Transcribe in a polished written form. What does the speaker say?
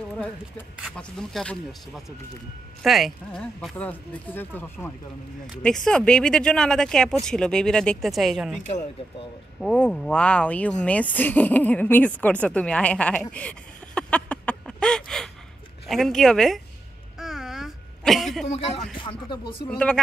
ওরা বাচ্চাদের জন্য ক্যাপও নিয়ে আসছে, বাচ্চাদের জন্য। তাই? হ্যাঁ, বাচ্চারা দেখতে চায় তো সবসময়, কারণ দেখছো বেবিদের জন্য আলাদা ক্যাপও ছিল, বেবিরা দেখতে চায় এই জন্য। পিঙ্ক কালারের ক্যাপ আবার। ও wow, you miss করছো তুমি, আয় হায়। এখন কি হবে? তোমাকে আঙ্কেলটা বলছিল। তোমাকে।